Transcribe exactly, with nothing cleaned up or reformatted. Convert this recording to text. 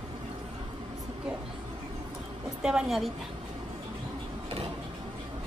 Así que esté bañadita.